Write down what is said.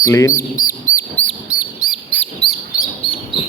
Clean.